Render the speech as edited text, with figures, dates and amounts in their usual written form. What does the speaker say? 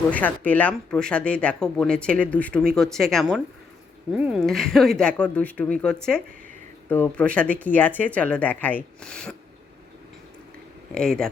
প্রসাদ পেলাম। প্রসাদে দেখো বোনের ছেলে দুষ্টুমি করছে কেমন, ওই দেখো দুষ্টুমি করছে। তো প্রসাদে কি আছে চলো দেখাই। এই দেখো।